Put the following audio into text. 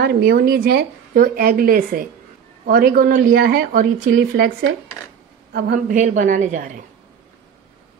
Mayonnaise है जो eggless है, ऑरिगेनो लिया है और ये चिली फ्लेक्स है। अब हम भेल बनाने जा रहे हैं।